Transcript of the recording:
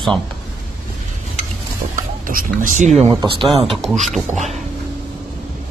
Самп. То, что на Сильвию мы поставим такую штуку.